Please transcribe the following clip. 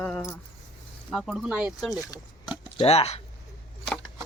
నా కొడుకు నా ఎత్తుండి ఇప్పుడు. యా.